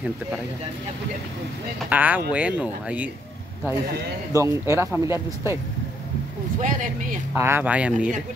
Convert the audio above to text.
Gente para allá. Ah, bueno, ahí, don, ¿era familiar de usted? Consuegra es mía. Ah, vaya, mire.